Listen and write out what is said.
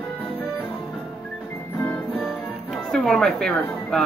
Still one of my favorite